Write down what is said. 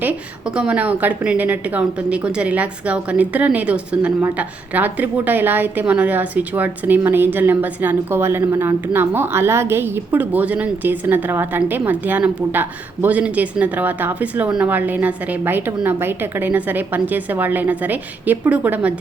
ఒక మనం కడుపు నిండినట్టుగా ఉంటుంది, కొంచెం రిలాక్స్గా ఒక నిద్ర అనేది వస్తుందన్నమాట. రాత్రిపూట ఎలా అయితే మనం స్విచ్ వర్డ్స్ని, మన ఏంజల్ నెంబర్స్ని అనుకోవాలని మనం అంటున్నామో, అలాగే ఇప్పుడు భోజనం చేసిన తర్వాత, అంటే మధ్యాహ్నం పూట భోజనం చేసిన తర్వాత ఆఫీసులో ఉన్న వాళ్ళైనా సరే, బయట ఎక్కడైనా సరే పనిచేసే వాళ్ళైనా సరే, ఎప్పుడు కూడా.